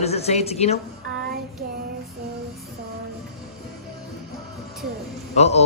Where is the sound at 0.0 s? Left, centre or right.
Centre.